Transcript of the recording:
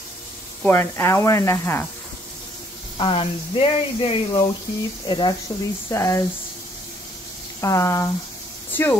For an hour and a half. On very, very low heat. It actually says 2.